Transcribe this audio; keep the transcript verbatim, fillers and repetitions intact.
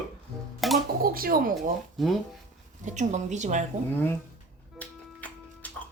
정말 꼭꼭 씹어 먹어. 응? 대충 넘기지 말고. 응.